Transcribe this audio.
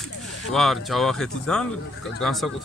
ვარ ჯავახეთიდან, განსაკუთრებით.